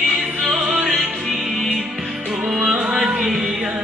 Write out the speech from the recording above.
Zorki.